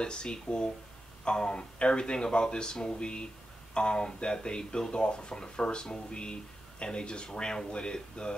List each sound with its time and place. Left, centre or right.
0.0 s speech: left